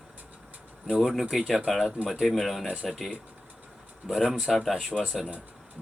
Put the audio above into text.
निवडणुकीच्या काळात मते मिळवण्यासाठी भरमसाठ आश्वासनं.